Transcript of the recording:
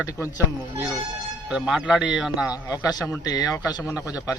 కొంచెం మీరు మాట్లాడి ఏమన్నా అవకాశం ఉంటే, ఏ అవకాశం ఉన్నా కొంచెం.